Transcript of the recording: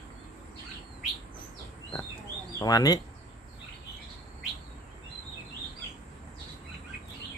ประมาณนี้